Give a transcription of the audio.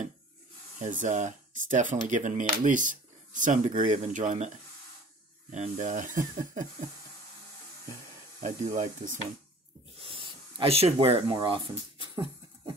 Has it's definitely given me at least some degree of enjoyment. And I do like this one. I should wear it more often.